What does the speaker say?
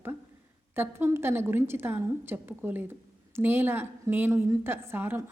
తత్వం తన గురించి తాను చెప్పుకోలేదు. నేల నేను ఇంత సారం.